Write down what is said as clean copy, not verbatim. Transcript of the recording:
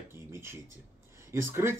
Такие мечети. И скрыть.